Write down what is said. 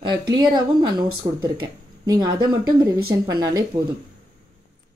கிளியராகவும் நான் நோட்ஸ் கொடுத்துருக்கேன். நீங்கள் அதை மட்டும் ரிவிஷன் பண்ணாலே போதும்.